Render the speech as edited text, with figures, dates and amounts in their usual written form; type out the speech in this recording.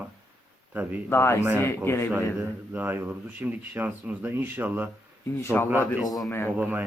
tabii Daha iyisi Aubameyang olsaydı gelebilirdi. daha iyi olurdu. Şimdiki şansımız da inşallah İnşallah bir Sokratis, Aubameyang. Aubameyang.